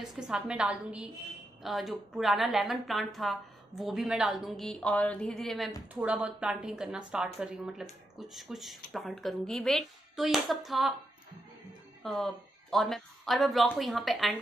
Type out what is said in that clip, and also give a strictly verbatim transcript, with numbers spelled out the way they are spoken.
उसके साथ में डाल दूंगी। जो पुराना लेमन प्लांट था वो भी मैं डाल दूंगी। और धीरे धीरे मैं थोड़ा बहुत प्लांटिंग करना स्टार्ट कर रही हूँ, मतलब कुछ कुछ प्लांट करूँगी। वेट, तो ये सब था। और मैं और मैं ब्लॉग को यहाँ पे एंड।